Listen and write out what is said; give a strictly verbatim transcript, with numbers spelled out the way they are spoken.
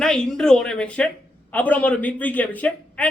இன்று ஒரு எவிக்ஷன், அப்புறம் ஒரு mid week eviction.